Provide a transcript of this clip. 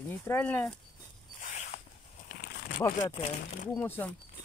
Нейтральная, богатая гумусом.